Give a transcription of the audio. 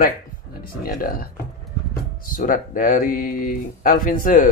Nah, di sini ada surat dari Alvince.